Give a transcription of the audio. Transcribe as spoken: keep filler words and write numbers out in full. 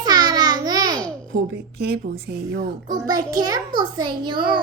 사랑을 고백해 보세요. 고백해 보세요.